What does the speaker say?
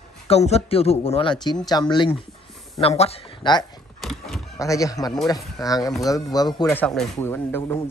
Công suất tiêu thụ của nó là 905W. Đấy. Bác thấy chưa? Mặt mũi đây. Hàng em vừa vừa khui ra xong này, khui vẫn đúng.